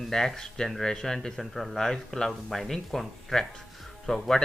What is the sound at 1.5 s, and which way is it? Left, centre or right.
Speech, centre.